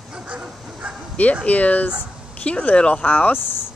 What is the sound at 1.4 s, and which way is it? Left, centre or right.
Speech, left.